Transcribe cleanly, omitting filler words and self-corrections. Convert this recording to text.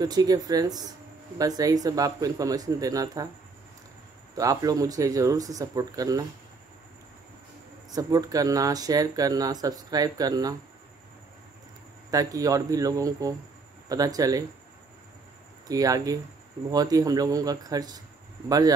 तो ठीक है फ्रेंड्स, बस यही सब आपको इन्फॉर्मेशन देना था। तो आप लोग मुझे ज़रूर से सपोर्ट करना, शेयर करना, सब्सक्राइब करना, ताकि और भी लोगों को पता चले कि आगे बहुत ही हम लोगों का खर्च बढ़ जाता।